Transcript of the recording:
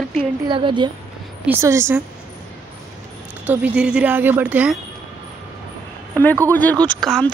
TNT लगा दिया इस वजह से। तो अभी धीरे धीरे आगे बढ़ते हैं। मेरे को कुछ देर कुछ काम।